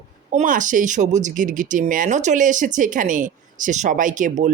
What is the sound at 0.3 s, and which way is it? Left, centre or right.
Speech, right.